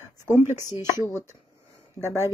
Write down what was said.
В комплексе еще вот добавить.